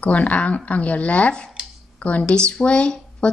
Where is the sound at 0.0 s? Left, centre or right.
Left.